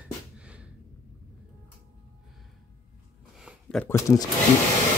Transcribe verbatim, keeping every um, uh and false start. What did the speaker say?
Got questions?